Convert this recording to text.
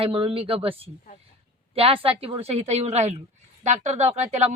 म्हणून मी गप बसीन. त्यासाठी म्हणून इथं येऊन राहिलो. डॉक्टर दवाखान्यात त्याला.